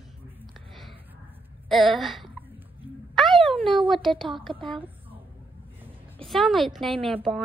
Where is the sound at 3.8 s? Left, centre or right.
Centre.